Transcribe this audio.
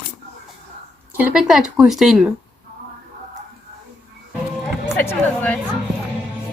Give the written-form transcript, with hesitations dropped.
Kelebekler çok hoş değil mi? Saçım da zaten.